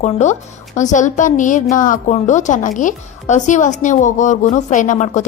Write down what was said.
ಹಾಕ್ಕೊಂಡು ಒಂದು ಸ್ವಲ್ಪ ನೀರನ್ನ ಹಾಕ್ಕೊಂಡು ಚೆನ್ನಾಗಿ ಹಸಿ ವಾಸನೆ ಹೋಗೋವರೆಗೂ ಫ್ರೈನ ಮಾಡ್ಕೋತೀನಿ.